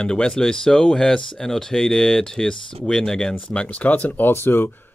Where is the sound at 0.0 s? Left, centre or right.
Centre.